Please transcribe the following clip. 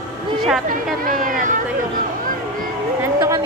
Shopping kami. Nandito kami.